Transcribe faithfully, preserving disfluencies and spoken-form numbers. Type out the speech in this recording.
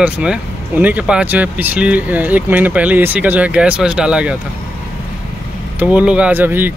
में उन्हीं के पास जो है पिछली एक महीने पहले एसी का जो है गैस वैस डाला गया था, तो वो लोग आज अभी।